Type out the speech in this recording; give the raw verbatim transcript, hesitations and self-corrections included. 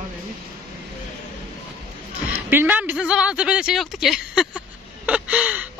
Bilmem, bizim zamanımızda böyle şey yoktu ki.